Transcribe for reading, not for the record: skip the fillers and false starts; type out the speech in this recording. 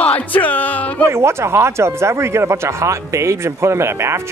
Hot tub! Wait, what's a hot tub? Is that where you get a bunch of hot babes and put them in a bathtub?